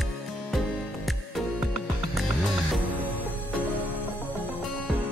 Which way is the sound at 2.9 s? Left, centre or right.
Left.